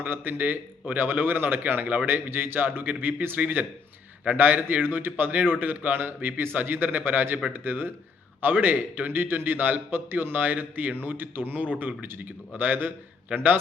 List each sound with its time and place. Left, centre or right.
0.0 s a man's voice: right
11.6 s a man's voice: right
12.0 s a man's voice: right